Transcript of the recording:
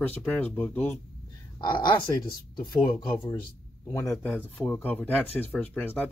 First appearance book. Those, I say this, the foil cover is the one that has the foil cover. That's his first appearance, not